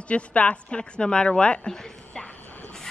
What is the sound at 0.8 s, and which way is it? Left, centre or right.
Speech, left.